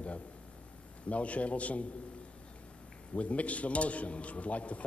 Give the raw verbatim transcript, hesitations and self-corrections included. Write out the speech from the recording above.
Uh, Mel Shavelson, with mixed emotions, would like to